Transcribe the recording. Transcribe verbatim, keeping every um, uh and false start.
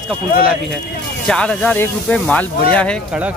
का फूल गोला भी है। चार हजार एक रुपये माल बढ़िया है, कड़क।